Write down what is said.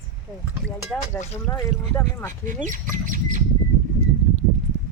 পেঁয়াজ দাও, রসুন দাও, এর মধ্যে আমি মাখিয়ে নিই।